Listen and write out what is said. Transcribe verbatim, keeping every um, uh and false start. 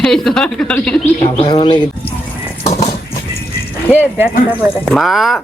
আবার অনেক। মা।